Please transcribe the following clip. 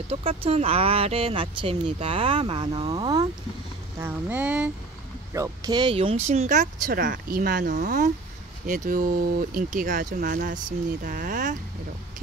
똑같은 아래 나체입니다. 10,000원. 그 다음에 이렇게 용신각 철화 20,000원. 얘도 인기가 아주 많았습니다. 이렇게.